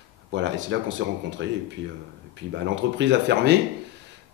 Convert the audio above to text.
Voilà, et c'est là qu'on s'est rencontrés. Et puis l'entreprise a fermé.